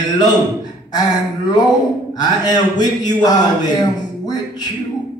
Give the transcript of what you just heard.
And lo, And lo, I am with you always. I am with you.